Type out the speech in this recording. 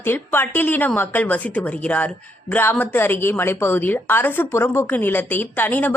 பட்டியலின மக்கள் வசித்து வருகிறார். கிராமத்து அருகே மலைப்பகுதியில் அரசு புறம்போக்கு நிலத்தை தனிநபர்.